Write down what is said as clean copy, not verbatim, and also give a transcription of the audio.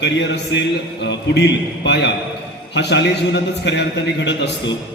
Career असेल, पुढील पाया हा शालेय जीवनातच खऱ्या अर्थाने घडत असतो.